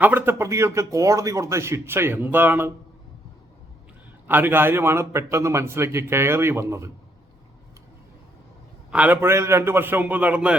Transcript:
അവിടുത്തെ പ്രതികൾക്ക് കോടതി കൊടുത്ത ശിക്ഷ എന്താണ്? ആ ഒരു കാര്യമാണ് പെട്ടെന്ന് മനസ്സിലേക്ക് കയറി വന്നത്. ആലപ്പുഴയിൽ 2 വർഷം മുമ്പ് നടന്ന